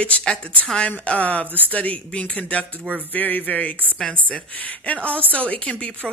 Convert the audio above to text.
Which at the time of the study being conducted were very, very expensive. And also it can be